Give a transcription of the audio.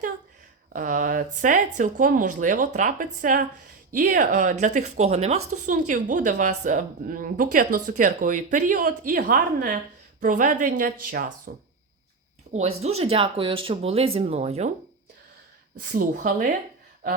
Це цілком можливо трапиться. І для тих, в кого нема стосунків, буде у вас букетно-цукерковий період і гарне проведення часу. Ось, дуже дякую, що були зі мною, слухали.